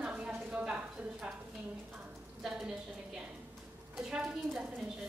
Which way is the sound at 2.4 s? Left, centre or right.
Centre.